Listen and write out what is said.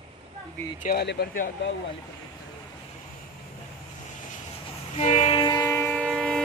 बीचे वाले पर से आवत बा, वो वाले पर से।